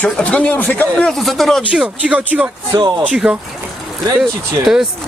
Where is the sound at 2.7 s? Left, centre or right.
Right.